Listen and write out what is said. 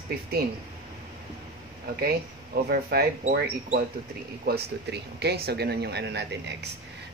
15. Okay? Over 5 or equal to 3, equals to 3. Okay? So, ganun yung ano natin, x.